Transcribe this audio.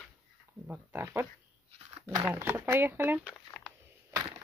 Вот так вот. Дальше поехали.